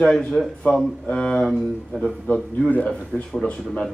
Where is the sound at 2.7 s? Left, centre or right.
Left.